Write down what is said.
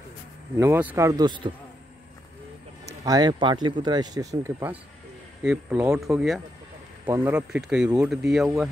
नमस्कार दोस्तों, आए हैं पाटलिपुत्रा स्टेशन के पास। ये प्लॉट हो गया, 15 फीट का ही रोड दिया हुआ है।